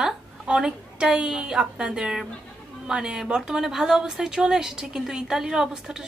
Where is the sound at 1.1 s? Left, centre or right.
Centre.